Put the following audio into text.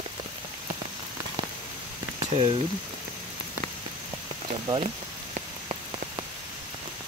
Toad. What's up, buddy?